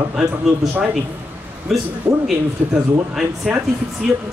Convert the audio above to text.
Einfach nur bescheinigen, müssen ungeimpfte Personen einen zertifizierten